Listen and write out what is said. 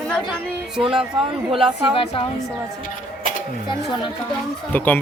সোনা সাউন্ড, ভোলা সাউন্ড সব আছে। তো।